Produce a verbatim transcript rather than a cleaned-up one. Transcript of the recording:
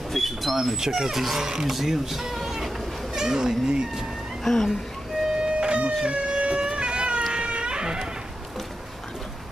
Take some time and check out these museums. Really neat. Um.